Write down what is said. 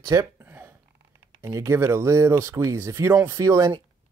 Tip, and you give it a little squeeze. If you don't feel any